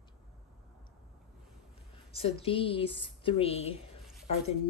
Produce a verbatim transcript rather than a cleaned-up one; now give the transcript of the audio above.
So these three are the